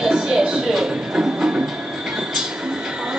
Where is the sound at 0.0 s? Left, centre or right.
Centre.